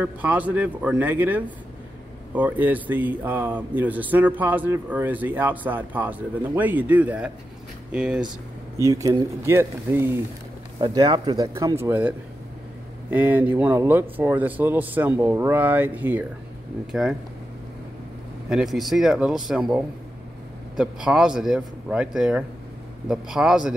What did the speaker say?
Positive or negative, or is the center positive or is the outside positive? And the way you do that is you can get the adapter that comes with it, and you want to look for this little symbol right here, okay? And if you see that little symbol, the positive right there, the positive.